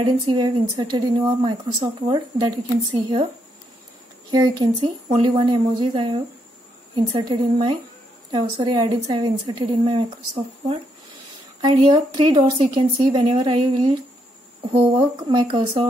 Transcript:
Add-ins you have inserted in your Microsoft Word that you can see here. Here you can see only one emojis I have inserted in my add-ins I have inserted in my Microsoft Word. And here three dots you can see. Whenever I will hover my cursor.